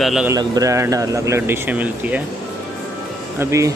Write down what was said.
अलग अलग ब्रांड, अलग अलग डिशें मिलती है। अभी।